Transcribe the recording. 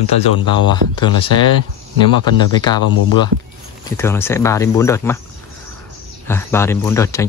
Chúng ta dồn vào thường là sẽ, nếu mà phân NPK vào mùa mưa thì thường là sẽ 3 đến 4 đợt mà. 3 đến 4 đợt tránh.